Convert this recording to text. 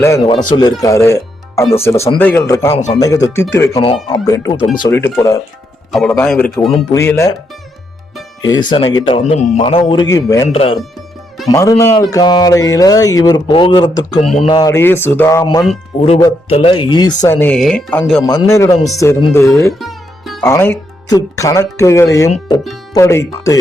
அங்க வர சொல்லியிருக்காரு, அந்த சில சந்தேகங்கள் இருக்கா, அவன் சந்தேகத்தை தீர்த்து வைக்கணும் அப்படின்ட்டு ஒருத்தர் வந்து சொல்லிட்டு போறார். அவ்வளவுதான், இவருக்கு ஒன்றும் புரியல. ஈசனை கிட்ட வந்து மன உருகி வேண்டாரு. மறுநாள் காலையில இவர் போகிறதுக்கு முன்னாடி சுதாமன் உருவத்துல ஈசனே அங்க மன்னரிடம் சேர்ந்து அனைத்து கணக்குகளையும் ஒப்படைத்து.